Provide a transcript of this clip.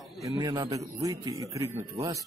И мне надо выйти и крикнуть: вас.